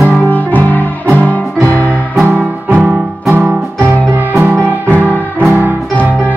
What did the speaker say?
(no speech)